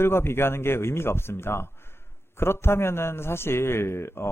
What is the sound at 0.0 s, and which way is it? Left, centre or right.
A man's voice, left.